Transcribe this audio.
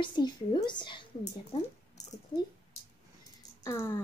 See-throughs. Let me get them quickly.